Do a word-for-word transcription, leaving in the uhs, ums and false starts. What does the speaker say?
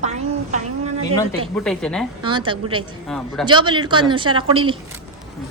ಪಾಯಿಂಗ್ ಪಾಯಿಂಗ್ ಅನ್ನೋದು. ಇನ್ನೊಂದು ತೆಗ್ಬಿಟ್ಟೈತೇನೆ. ಹಾಂ, ತೆಗ್ಬಿಟ್ಟೈತೆ. ಹಾಂ, ಬಿಡ. ಜೋಬಲ್ಲಿ ಇಟ್ಕೊ ಅದನ್ನ, ಹುಷಾರ ಕೊಡಿಲಿ.